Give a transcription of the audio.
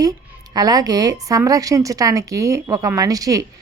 అలాగే సంరక్షించటానికి ఒక మనిషి.